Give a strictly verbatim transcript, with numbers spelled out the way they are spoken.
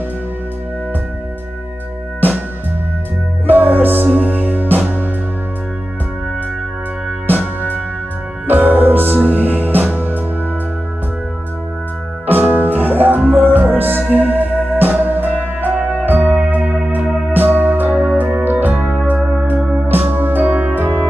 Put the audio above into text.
Mercy, mercy, have mercy.